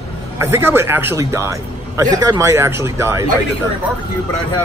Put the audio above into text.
I think I would actually die. I think I might actually die if I did that. Korean barbecue, but I'd have.